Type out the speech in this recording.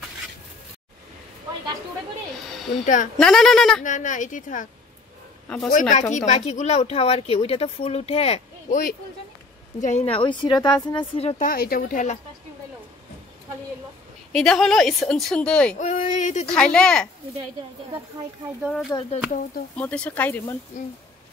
কোনটা? না, না, না, না, না। না, না, এটি থাক। ওই বাকিগুলা উঠাও আর কি, ওইটা তো ফুল উঠে। ওই জানি না, ওই সিরতা আছে না, সিরতা, এটা উঠাইলা। এটা হলো সুন্দই। ওই, ওই, এটা খাইলে? এটা খাই, খাই, ধরো, ধরো, ধরো, ধরো, ধরো। Mo teisa kairiman.